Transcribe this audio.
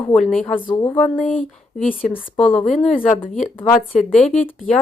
Гольний газований 8,5 за 29,50.